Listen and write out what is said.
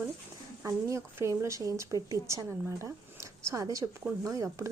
అన్నీ ఒక ఫ్రేమ్లో చేయించి పెట్టి ఇచ్చానమాట. సో అదే చెప్పుకుంటున్నాం, ఇది అప్పుడు.